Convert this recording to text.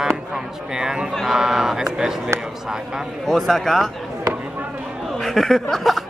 I'm from Japan, especially Osaka. Osaka.